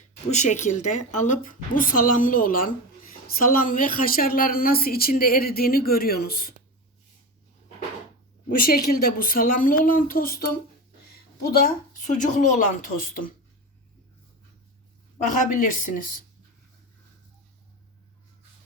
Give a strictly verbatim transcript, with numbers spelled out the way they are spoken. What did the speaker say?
Bu şekilde alıp bu salamlı olan salam ve kaşarların nasıl içinde eridiğini görüyorsunuz. Bu şekilde bu salamlı olan tostum. Bu da sucuklu olan tostum. Bakabilirsiniz.